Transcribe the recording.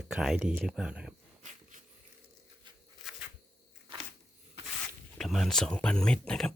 ขายดีหรือเปล่านะครับ ประมาณ 2,000 เม็ดนะครับ